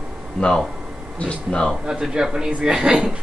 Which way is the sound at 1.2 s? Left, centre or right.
Left.